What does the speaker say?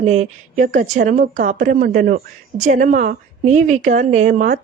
యొక్క జనము కాపురముండును. జనమా, నీవిక.